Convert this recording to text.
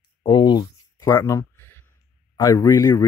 old platinum. I really,